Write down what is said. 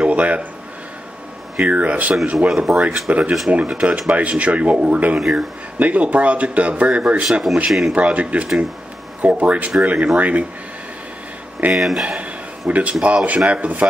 With that here as soon as the weather breaks, but I just wanted to touch base and show you what we were doing here. Neat little project, a very, very simple machining project, just incorporates drilling and reaming. And we did some polishing after the fact.